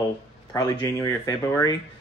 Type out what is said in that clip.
probably January or February.